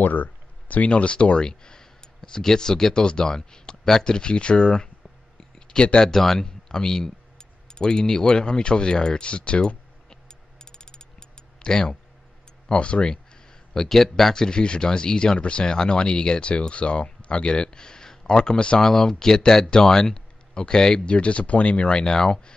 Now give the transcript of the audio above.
Order. So you know the story. So get those done. Back to the Future, get that done. I mean, what do you need? How many trophies do you have here? Just 2. Damn. Oh, 3. But get Back to the Future done. It's easy, 100%. I know I need to get it too, so I'll get it. Arkham Asylum, get that done. Okay, you're disappointing me right now.